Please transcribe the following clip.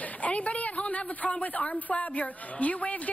Anybody at home have a problem with arm flab? Your U-wave?